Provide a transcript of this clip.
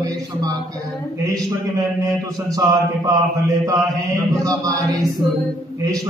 क्षमा कर। ईश्वर के मेमने, तू संसार के पाप हर लेता है। प्रभु हमारी सुन। ईश्वर।